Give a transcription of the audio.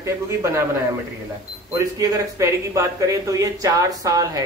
हैं क्योंकि बना बनाया मटेरियल है। और इसकी अगर एक्सपायरी की बात करें तो ये 4 साल है।